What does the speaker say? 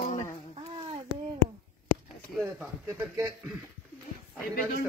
Ah, è vero. L'elefante perché E vedo il